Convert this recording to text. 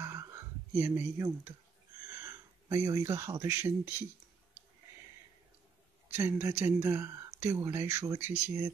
也没用的，没有一个好的身体，真的真的，对我来说这些。